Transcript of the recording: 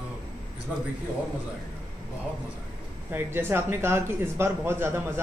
इस बार देखिए और मज़ा आएगा, बहुत मज़ा आएगा। राइट, जैसे आपने कहा कि इस बार बहुत ज़्यादा मज़ा।